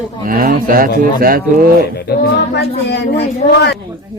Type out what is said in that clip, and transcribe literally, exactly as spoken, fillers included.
เอาสาธุสาธุ เด้อพี่น้อง พระเจนให้พูด